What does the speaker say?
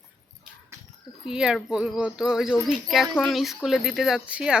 তো কি আর বলবো, তো ওই যে অভিককে এখন স্কুলে দিতে যাচ্ছি।